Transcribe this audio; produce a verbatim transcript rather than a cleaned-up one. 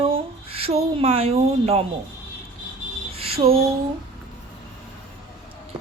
সৌমায় নম। সৌ।